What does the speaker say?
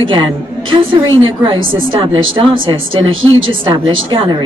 Again, Katharina Grosse, established artist in a huge established gallery.